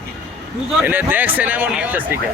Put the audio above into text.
এনে দেখছেন এমন। আচ্ছা ঠিক আছে।